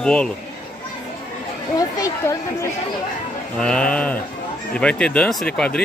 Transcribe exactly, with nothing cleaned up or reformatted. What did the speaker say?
Bolo. O refeitório também. Ah, e vai ter dança de quadrilha?